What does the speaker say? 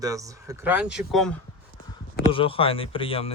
Йде з екранчиком. Дуже охайний, приємний.